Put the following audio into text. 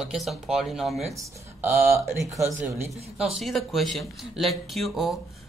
Okay, some polynomials recursively. Now see the question. Let QO.